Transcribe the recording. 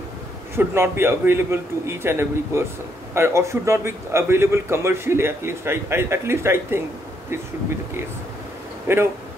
Should not be available to each and every person, or should not be available commercially, at least I think this should be the case. You know.